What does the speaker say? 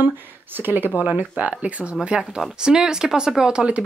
Så kan jag lika behålla den uppe liksom som en fjärrkontroll. Så nu ska jag passa på att ta lite.